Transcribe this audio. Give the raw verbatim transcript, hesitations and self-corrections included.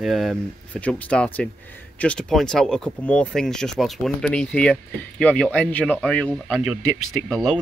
um, for jump starting. Just to point out a couple more things just whilst we're underneath here, you have your engine oil and your dipstick below.